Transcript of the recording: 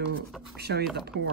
show you the pour.